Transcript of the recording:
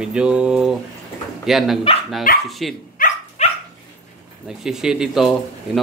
Medyo yan, nagsishid. Nagsishid ito.